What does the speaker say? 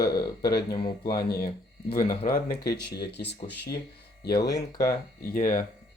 передньому плані виноградники чи якісь кущі, ялинка, є.